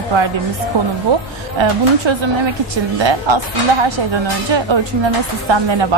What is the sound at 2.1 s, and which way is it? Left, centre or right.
A woman's voice, right.